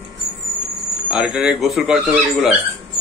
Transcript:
আর এটা গোসল করতে হবে রেগুলার।